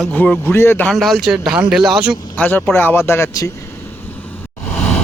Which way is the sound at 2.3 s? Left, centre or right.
Left.